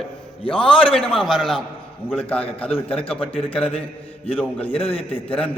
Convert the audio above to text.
யார் வேணுமா வரலாம். உங்களுக்காக கதவு திறக்கப்பட்டிருக்கிறது. இது உங்கள் இருதயத்தை திறந்து.